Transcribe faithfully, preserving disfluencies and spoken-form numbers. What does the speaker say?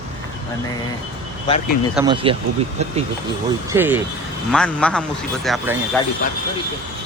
અને પાર્કિંગની સમસ્યા ઊભી થતી જતી હોય છે. માન મહા મુસીબતે આપણે અહીંયા ગાડી પાર્ક કરી છે.